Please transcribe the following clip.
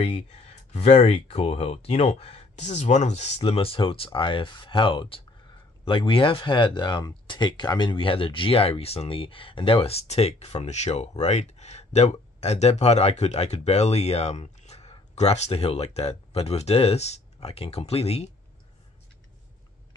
Very cool hilt. You know, this is one of the slimmest hilts I have held. Like, we have had Tick. I mean, we had a GI recently, and that was Tick from the show, right? That at that part, I could barely grasp the hilt like that. But with this, I can completely.